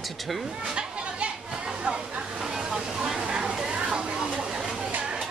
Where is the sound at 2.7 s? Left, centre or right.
Centre.